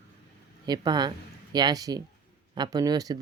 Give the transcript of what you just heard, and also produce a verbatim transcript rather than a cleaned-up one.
हे पहा, या अशी आपण व्यवस्थित.